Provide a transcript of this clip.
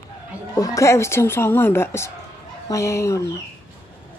Oh, gak, wis jam 09.00 ya, Mbak. Wis wayahe ngono.